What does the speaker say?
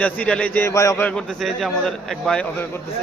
সিরিয়ালে যে ভাই অপেক্ষা করতেছে, এই যে আমাদের এক ভাই অপেক্ষা করতেছে।